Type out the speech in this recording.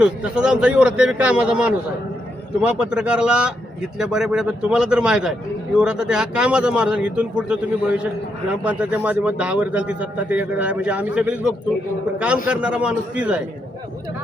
तसंच आमचा युवराज ते बी कामाचा माणूस आहे. तुम्हा पत्रकाराला इथल्या बऱ्यापैकी तुम्हाला तर माहीत आहे, युवराज ते हा कामाचा माणूस आहे. इथून पुढचं तुम्ही भविष्य ग्रामपंचायतच्या माध्यमात 10 वर्ष झाली ती सत्ता त्याच्याकडे आहे, म्हणजे आम्ही सगळीच बघतो, पण काम करणारा माणूस तीच आहे.